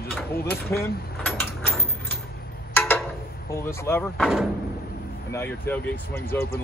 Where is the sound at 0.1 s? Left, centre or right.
Centre.